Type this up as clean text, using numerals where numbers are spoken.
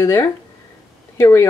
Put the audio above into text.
There. Here we